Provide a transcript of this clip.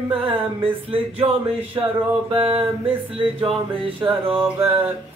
مثل جام شرابه، مثل جام شرابه.